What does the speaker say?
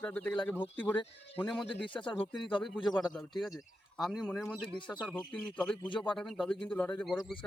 পেতে গেলে আগে ভক্তি ভরে মনের মধ্যে বিশ্বাস আর ভক্তি নিয়ে তবেই পুজো পাঠাতে হবে, ঠিক আছে? আপনি মনের মধ্যে বিশ্বাস আর ভক্তি নিয়ে তবেই পুজো পাঠাবেন, তবেই কিন্তু লটারিতে বড় পুরস্কার।